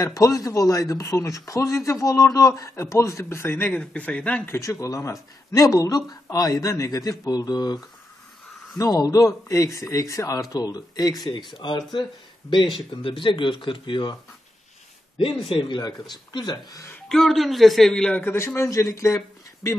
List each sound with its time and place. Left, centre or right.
0.0 s a man's voice: left
3.8 s speech: centre
4.5 s speech: left
15.7 s speech: left
17.1 s speech: centre
18.2 s a man's voice: left